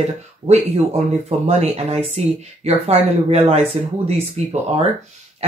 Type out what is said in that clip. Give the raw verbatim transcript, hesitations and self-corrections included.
With you only for money, and I see you're finally realizing who these people are.